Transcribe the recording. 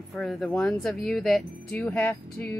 For the ones of you that do have to